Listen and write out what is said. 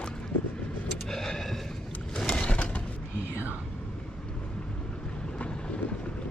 Yeah.